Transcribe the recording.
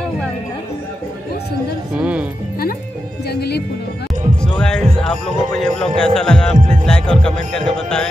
हुआ उधर बहुत सुंदर है ना, जंगली फूलों का। सो गाइस, आप लोगों को ये ब्लॉग कैसा लगा प्लीज़ लाइक और कमेंट करके बताएं।